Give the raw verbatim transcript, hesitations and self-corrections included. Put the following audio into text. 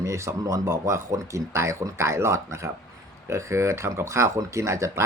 มีสำนวนบอกว่าคนกินตายคนกายรอดนะครับ ก็คือทำกับข้าวคนกินอาจจะตาย